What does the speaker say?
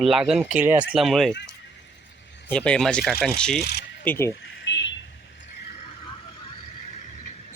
लागण केले असल्यामुळे हे पाहिजे माझ्या काकांची पिके.